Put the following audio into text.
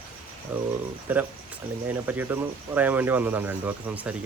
ഉത്തരം അല്ലെങ്കിൽ അതിനെ പറ്റിയിട്ടൊന്ന് പറയാൻ വേണ്ടി വന്നതാണ്. രണ്ടു വാക്ക് സംസാരിക്കാൻ.